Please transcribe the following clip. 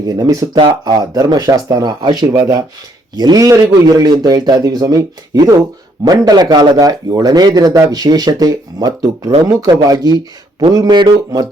ನಮಿಸುತ್ತಾ ಆ ಧರ್ಮಶಾಸ್ತಾನ ಆಶೀರ್ವಾದ ಎಲ್ಲರಿಗೂ ಇರಲಿ ಅಂತ ಹೇಳ್ತಾ ಇದ್ದೀವಿ ಸ್ವಾಮಿ. ಇದು ಮಂಡಲ ಕಾಲದ 7ನೇ ದಿನದ ವಿಶೇಷತೆ ಮತ್ತು ಪ್ರಮುಖವಾಗಿ ಪುಲ್ಮೇಡು ಮತ್ತು.